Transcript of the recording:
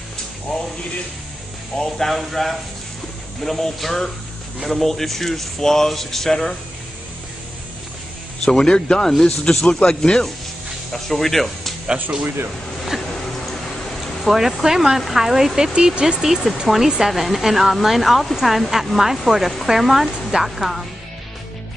All heated, all downdraft, minimal dirt, minimal issues, flaws, etc. So when they're done, this will just look like new. That's what we do. That's what we do. Ford of Clermont, Highway 50, just east of 27, and online all the time at myfordofclermont.com.